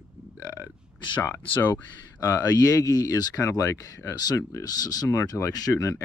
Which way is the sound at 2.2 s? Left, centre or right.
Left.